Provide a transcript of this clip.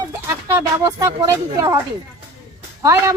একটা ব্যবস্থা করে দিতে হবে। হয়।